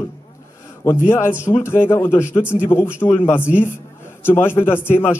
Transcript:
Und wir als Schulträger unterstützen die Berufsschulen massiv, zum Beispiel das Thema